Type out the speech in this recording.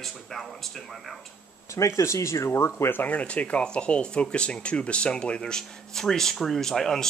Nicely balanced in my mount. To make this easier to work with, I'm going to take off the whole focusing tube assembly. There's three screws I